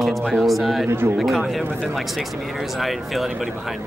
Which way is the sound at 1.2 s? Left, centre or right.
Centre.